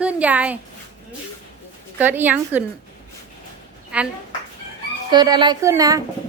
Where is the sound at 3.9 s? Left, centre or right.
Centre.